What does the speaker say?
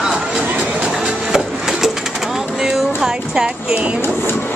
All new high-tech games.